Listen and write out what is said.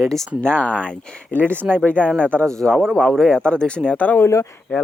Ladies নাই, ladies নাই ভাই। তারা যাওয়ার বাউরে তারা দেখছি না, তারা হইলো।